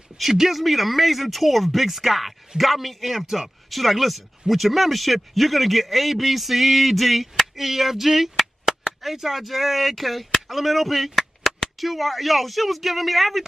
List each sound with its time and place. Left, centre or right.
0.2 s speech: centre
8.7 s chop: centre
9.0 s speech: centre